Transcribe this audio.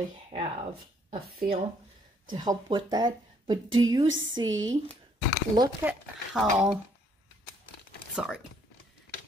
Have a feel to help with that. But do you see, look at how, sorry.